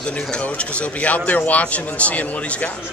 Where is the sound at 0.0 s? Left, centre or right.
Centre.